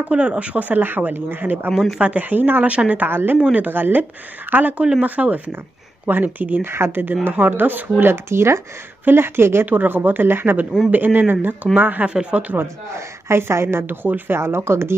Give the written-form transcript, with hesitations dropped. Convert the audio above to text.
كل الأشخاص اللي حوالينا. هنبقى منفتحين علشان نتعلم ونتغلب على كل مخاوفنا، وهنبتدي نحدد النهاردة سهولة كتيرة في الاحتياجات والرغبات اللي إحنا بنقوم بأننا نقمعها في الفترة دي. هيساعدنا الدخول في علاقة جديدة.